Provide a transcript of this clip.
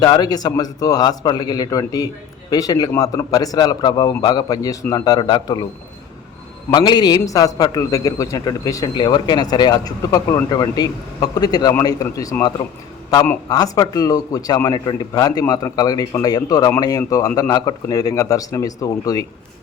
ఆరోగ్య సమస్యలతో హాస్పిటల్కి వెళ్ళేటువంటి పేషెంట్లకు మాత్రం పరిసరాల ప్రభావం బాగా పనిచేస్తుందంటారు డాక్టర్లు. మంగళగిరి ఎయిమ్స్ హాస్పిటల్ దగ్గరికి వచ్చినటువంటి పేషెంట్లు ఎవరికైనా సరే ఆ చుట్టుపక్కల ఉన్నటువంటి ప్రకృతి రమణీయతను చూసి మాత్రం తాము హాస్పిటల్లోకి వచ్చామనేటువంటి భ్రాంతి మాత్రం కలగనీయకుండా ఎంతో రమణీయంతో అందరిని ఆకట్టుకునే విధంగా దర్శనమిస్తూ ఉంటుంది.